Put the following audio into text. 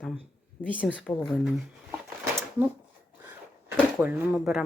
Там 8,5. Ну, прикольно, ми беремо.